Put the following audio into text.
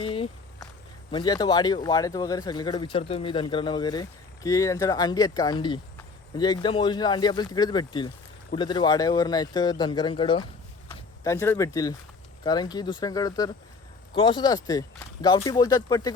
म्हणजे आता वाड्यात वगैरे सगळीकडे विचारतोय मी धनकरांना वगैरे की त्यांच्याकडे अंडी आहेत का अंडी, म्हणजे एकदम ओरिजिनल अंडी आपल्याला तिकडेच भेटतील, कुठल्या तरी वाड्यावर नाही तर धनगरांकडं त्यांच्याकडेच भेटतील, कारण की दुसऱ्यांकडे तर क्रॉसच असते, गावठी बोलतात पण ते.